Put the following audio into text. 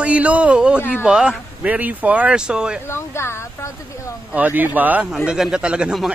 Ilo, oh, di ba? Very far. So, Ilongga, proud to be Ilongga. Oh, di ba? Ang gaganda talaga ng mga